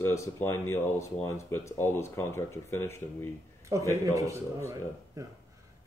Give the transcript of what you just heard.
Supplying Neil Ellis wines, but all those contracts are finished and we make it all ourselves. All right. Yeah.